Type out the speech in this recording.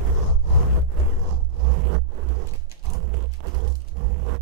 (no speech)